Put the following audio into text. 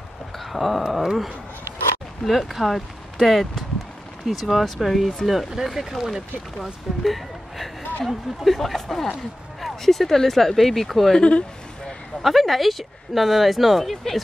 Calm. Look how dead these raspberries look. I don't think I want to pick raspberries. What the fuck's that? She said that looks like baby corn. I think that is... No, no, no, it's not. It's